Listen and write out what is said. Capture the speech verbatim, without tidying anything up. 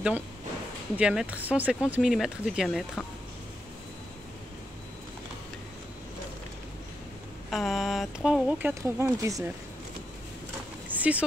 Diamètre cent cinquante millimètres de diamètre. À trois euros quatre-vingt-dix-neuf. six.